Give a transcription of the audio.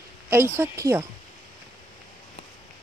É isso aqui, ó.